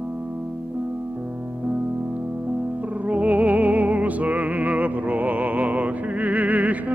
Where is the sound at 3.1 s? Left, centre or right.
Right.